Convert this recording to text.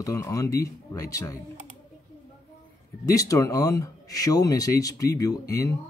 Button on the right side. If this turn on, show message preview in